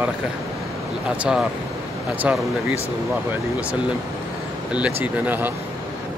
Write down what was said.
المباركة، الآثار، آثار النبي صلى الله عليه وسلم التي بناها.